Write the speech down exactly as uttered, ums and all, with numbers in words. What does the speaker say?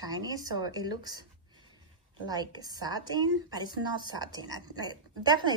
Shiny, so it looks like satin, but it's not satin. I, like, definitely.